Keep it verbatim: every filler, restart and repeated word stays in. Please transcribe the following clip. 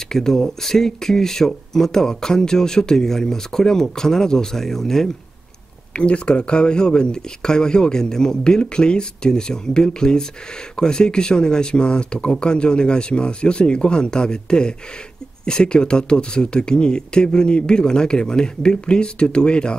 けど、請求書または勘定書という意味があります。これはもう必ず押さえようね。ですから、会話表現会話表現でも bill please って言うんですよ。bill please。これは請求書お願いしますとか、お勘定お願いします。要するに、ご飯食べて、席を立とうとするときに、テーブルに bill がなければね、bill please って言うと、ウェイタ。